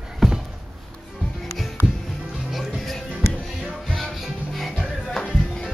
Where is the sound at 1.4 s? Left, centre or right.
Centre.